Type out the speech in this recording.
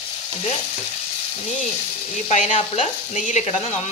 ഇത് ഇനി ഈ പൈനാപ്പിൾ നെയ്യിൽ കിടന്ന്.